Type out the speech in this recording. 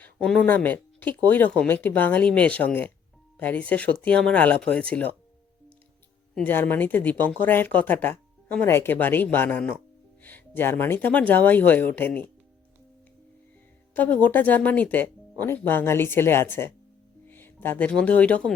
অন্য নামের ঠিক ওই রকম একটি বাঙালি মেয়ের সঙ্গে প্যারিসে সত্যি আমার আলাপ হয়েছিল। জার্মানিতে দীপঙ্কর রায়ের কথাটা আমার একেবারেই বানানো। জার্মানিতে আমার যাওয়াই হয়ে ওঠেনি। তবে গোটা জার্মানিতে অনেক বাঙালি ছেলে আছে, তাদের মধ্যে ওই রকম।